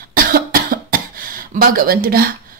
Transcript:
భగవంతుడా!